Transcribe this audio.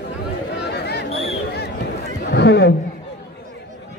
Hello.